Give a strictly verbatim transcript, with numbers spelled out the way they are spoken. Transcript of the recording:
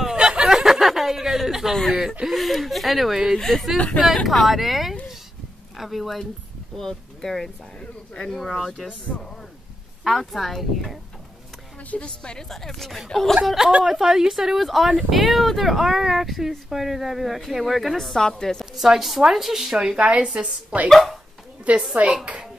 You guys are so weird. Anyways, this is the cottage. Everyone's, well, they're inside. And we're all just outside here. Oh my god, there's spiders on every window. Oh my god, oh, I thought you said it was on. Ew, there are actually spiders everywhere. Okay, we're gonna stop this. So I just wanted to show you guys this, like, this, like,